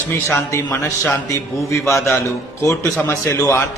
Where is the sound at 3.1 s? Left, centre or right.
Left.